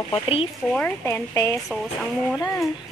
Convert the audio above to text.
3 for 10 pesos. Ang mura.